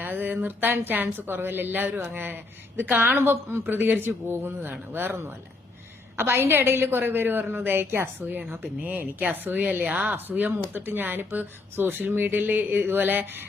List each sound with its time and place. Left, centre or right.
0.0 s speech: right
6.1 s speech: right